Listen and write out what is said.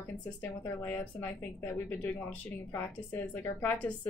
Consistent with our layups, and I think that we've been doing a lot of shooting in practices. Like our practices